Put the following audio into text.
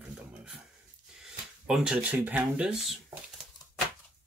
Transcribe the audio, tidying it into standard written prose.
Done with. On to the 2 pounders.